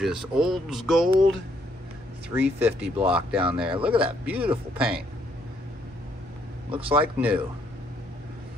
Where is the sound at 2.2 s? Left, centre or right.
Centre.